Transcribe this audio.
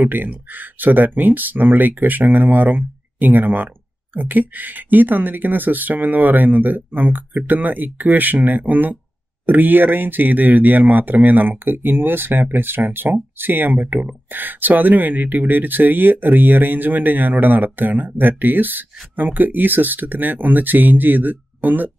ചെയ്യുന്നു. So that means നമ്മളുടെ equation എങ്ങനെ മാറും? ഇങ്ങനെ മാറും. ഓക്കെ, ഈ തന്നിരിക്കുന്ന സിസ്റ്റം എന്ന് പറയുന്നത് നമുക്ക് കിട്ടുന്ന ഇക്വേഷനെ ഒന്ന് റീഅറേഞ്ച് ചെയ്ത് എഴുതിയാൽ മാത്രമേ നമുക്ക് inverse Laplace transform ചെയ്യാൻ പറ്റുള്ളൂ. സോ അതിന് വേണ്ടിയിട്ട് ഇവിടെ ഒരു ചെറിയ റീഅറേഞ്ച്മെൻറ്റ് ഞാനിവിടെ നടത്തുകയാണ്. That is, നമുക്ക് ഈ സിസ്റ്റത്തിനെ ഒന്ന് ചേഞ്ച് ചെയ്ത് ഒന്ന്